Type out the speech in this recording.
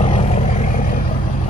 (no speech)